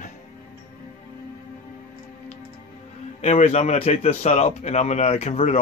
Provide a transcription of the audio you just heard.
Anyways, I'm going to take this setup and I'm going to convert it